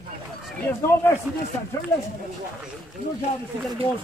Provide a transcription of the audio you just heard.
There's no mercy this time. Turn left. Your job is to get a goal.